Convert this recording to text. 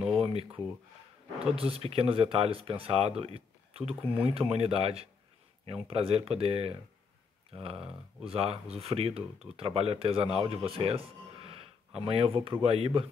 Ergonômico, todos os pequenos detalhes pensados e tudo com muita humanidade. É um prazer poder usufruir do trabalho artesanal de vocês. Amanhã eu vou para o Guaíba.